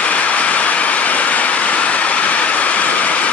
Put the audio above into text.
(no speech)